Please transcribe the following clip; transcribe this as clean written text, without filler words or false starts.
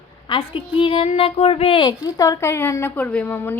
আজকে কি রান্না করবে, কি তরকারি রান্না করবে মামুনি?